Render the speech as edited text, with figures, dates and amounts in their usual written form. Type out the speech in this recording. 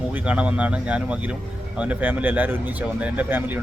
Movie കാണാൻ വന്നാണ്. ഞാനും അഖിലും അവന്റെ ഫാമിലി എല്ലാവരും ഒരുമിച്ചാണ് വന്നത്. എന്റെ ഫാമിലി.